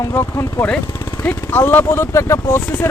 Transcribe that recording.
সংরক্ষণ করে ঠিক আল্লাহ প্রদত্ত একটা প্রসেসের।